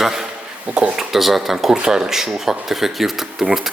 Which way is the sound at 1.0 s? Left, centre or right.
Centre.